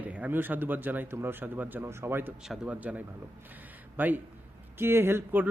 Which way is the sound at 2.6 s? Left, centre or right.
Right.